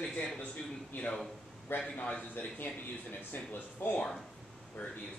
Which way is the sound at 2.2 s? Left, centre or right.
Left.